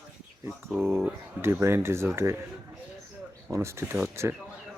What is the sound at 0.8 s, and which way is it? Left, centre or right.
Speech, right.